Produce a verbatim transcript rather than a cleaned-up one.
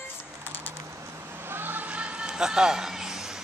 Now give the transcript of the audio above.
Ha ha.